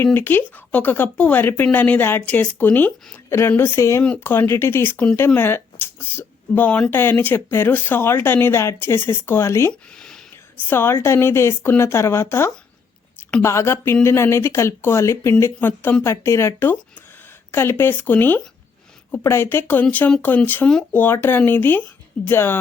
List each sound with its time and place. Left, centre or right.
0.0 s speech: left
9.9 s a sound: centre
10.7 s speech: left